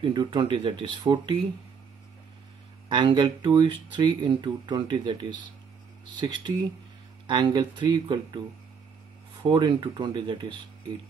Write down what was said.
Into 20, that is 40. Angle 2 is 3 into 20, that is 60. Angle 3 equal to 4 into 20, that is 80.